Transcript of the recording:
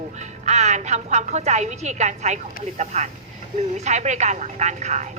อ่านทำความเข้าใจวิธีการใช้ของผลิตภัณฑ์ หรือใช้บริการหลังการขาย